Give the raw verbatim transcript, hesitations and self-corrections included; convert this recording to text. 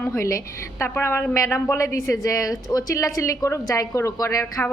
হইলে। তারপর আমার ম্যাডাম বলে দিছে যে ও চিল্লাচিল্লি করুক যাই করুক, ওর আর খাবার।